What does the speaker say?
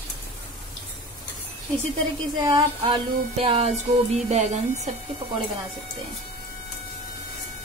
इसी तरीके से आप आलू, प्याज, गोभी, बैगन सबके पकौड़े बना सकते हैं।